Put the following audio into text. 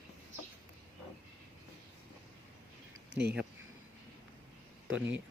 นี่ครับ ตัวนี้